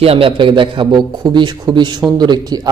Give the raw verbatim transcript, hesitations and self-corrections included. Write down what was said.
আমি আপনাকে দেখাবো খুবই খুবই সুন্দর একটি।